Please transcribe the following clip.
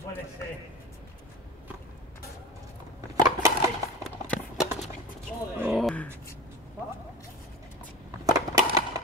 Puede ser.